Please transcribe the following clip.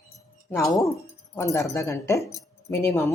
ನಾವು ಒಂದು ಅರ್ಧ ಗಂಟೆ ಮಿನಿಮಮ್.